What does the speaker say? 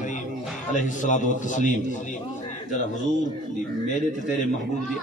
علیہ الصلوٰۃ والتسلیم، جݙاں حضور دی، میݙے تے تیݙے محبوب دی۔